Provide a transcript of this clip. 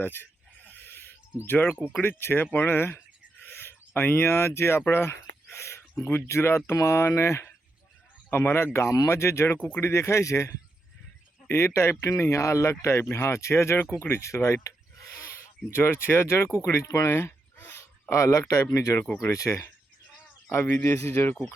છે. જળ કુકડી જ છે, પણ અહીંયા જે આપણા ગુજરાતમાં અને અમારા ગામમાં જે જળ કુકડી દેખાય છે એ ટાઈપની નહીં, આ અલગ ટાઈપની. હા, છે જળ કુકડી જ, રાઈટ. જળ છે જળ કુકડી જ, પણ એ આ અલગ ટાઈપની જળ કુકડી છે. આ વિદેશી જળ કુકડી.